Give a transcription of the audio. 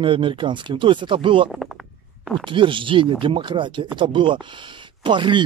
Американскими. То есть это было утверждение демократии, это было порыв.